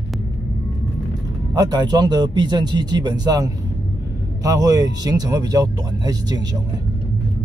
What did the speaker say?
啊，改装的避震器基本上它会行程会比较短，还是正常的。